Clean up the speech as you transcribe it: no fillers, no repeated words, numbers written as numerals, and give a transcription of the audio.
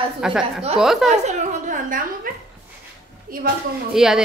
Subir las cosas. Hoy solo nosotros andamos, ¿ves? Y va con nosotros. Y.